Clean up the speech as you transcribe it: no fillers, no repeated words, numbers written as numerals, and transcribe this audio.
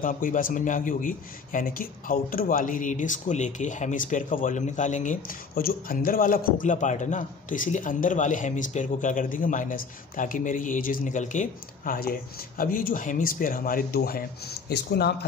तो आपको ये बात समझ में आ गई होगी, यानी कि आउटर वाली रेडियस को लेके हेमिस्फीयर का वॉल्यूम निकालेंगे और जो अंदर वाला खोखला पार्ट है ना, तो इसीलिए अंदर वाले हेमिस्फीयर को क्या कर देंगे माइनस, ताकि मेरे ये एजेस निकल के आ जाए। अब ये जो हेमिस्फीयर हमारे दो हैं, इसको नाम।